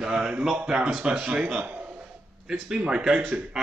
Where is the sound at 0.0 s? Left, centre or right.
Centre.